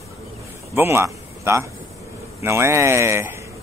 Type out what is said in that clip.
Vamos lá, tá? Não é.